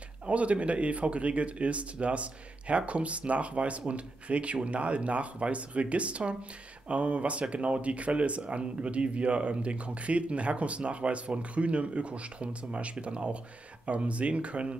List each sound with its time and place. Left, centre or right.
0.3 s speech: right